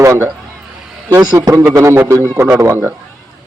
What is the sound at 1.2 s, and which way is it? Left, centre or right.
Speech, right.